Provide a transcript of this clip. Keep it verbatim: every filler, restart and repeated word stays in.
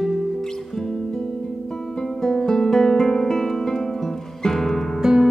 (no speech)